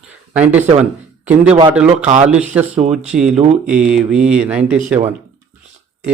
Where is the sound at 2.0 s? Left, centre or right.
Right.